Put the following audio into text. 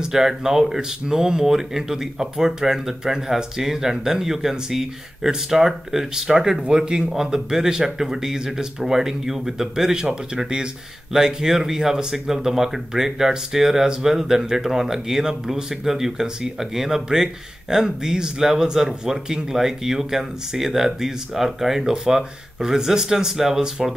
That now it's no more into the upward trend, the trend has changed, and then you can see it started working on the bearish activities. It is providing you with the bearish opportunities. Like here we have a signal, the market break that stair as well, then later on again a blue signal, you can see again a break, and these levels are working like you can say that these are kind of a resistance levels for